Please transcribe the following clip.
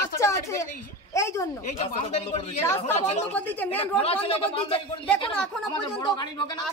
বাচ্চা আছে, এই জন্য রাস্তা বন্ধ করে দিচ্ছে, মেন রোড বন্ধ করে দিচ্ছে। দেখুন এখনো পর্যন্ত।